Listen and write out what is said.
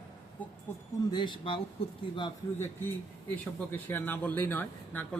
কোন দেশ বা উৎপত্তি বা ফিরোজা কি এই সম্পর্কে শেয়ার না বললেই নয়, না করলে।